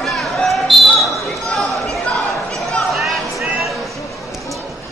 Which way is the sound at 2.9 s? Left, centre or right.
Centre.